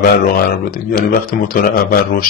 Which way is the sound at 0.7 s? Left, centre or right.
Left.